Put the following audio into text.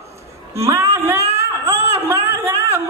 มาแล้ว เออ มาแล้ว